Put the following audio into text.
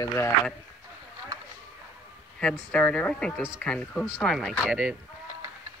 That. Headstarter. I think this is kind of cool, so I might get it.